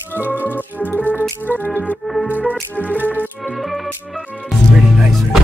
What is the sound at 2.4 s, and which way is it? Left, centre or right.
Music, left.